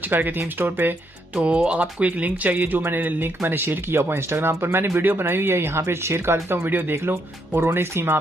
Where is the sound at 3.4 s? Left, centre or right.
Right.